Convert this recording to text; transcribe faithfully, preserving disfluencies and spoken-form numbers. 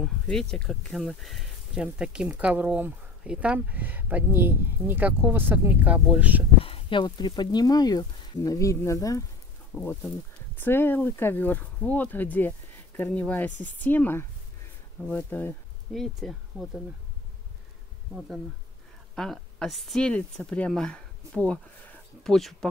Видите, как она прям таким ковром. И там под ней никакого сорняка больше. Я вот приподнимаю, видно, да? Вот он, целый ковер. Вот где корневая система. В этой, видите, вот она. Вот она. А, а стелится прямо по почву, по